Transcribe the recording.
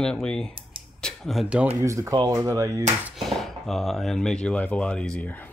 Definitely don't use the collar that I used and make your life a lot easier.